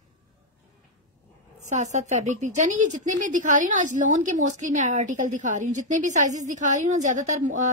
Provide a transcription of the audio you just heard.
साथ साथ फैब्रिक भी। यानी ये जितने भी दिखा रही हूँ ना आज लॉन के मोस्टली मैं आर्टिकल दिखा रही हूँ, जितने भी साइजेस दिखा रही हूँ ना ज्यादातर।